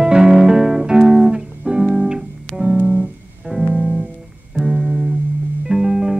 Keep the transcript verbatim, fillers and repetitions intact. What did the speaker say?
(no speech)